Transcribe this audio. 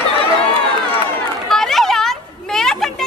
अरे यार, मेरा कंटेंट।